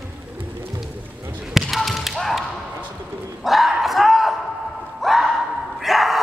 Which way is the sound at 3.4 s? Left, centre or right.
Centre.